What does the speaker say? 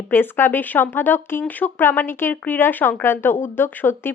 Press ক্লাবের সম্পাদক কিংশুক প্রামাণিকের ক্রীড়া সংক্রান্ত উদ্যোগ সত্যি।